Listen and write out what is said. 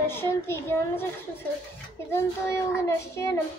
पश्यन्ति ज्ञानचक्षुषः यतन्तो योगिनश्चैनं।